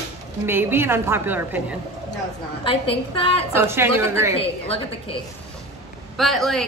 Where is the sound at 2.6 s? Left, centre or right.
Centre.